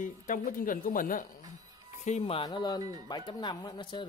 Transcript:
Trong cái chương trình của mình á, khi mà nó lên 7.5 á, nó sẽ.